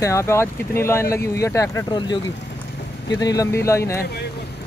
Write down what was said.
यहाँ पे आज कितनी लाइन लगी हुई है ट्रैक्टर ट्रॉलियों की, कितनी लंबी लाइन है।